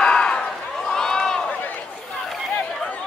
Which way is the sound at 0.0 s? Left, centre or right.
Centre.